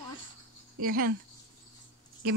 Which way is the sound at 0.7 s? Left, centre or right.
Right.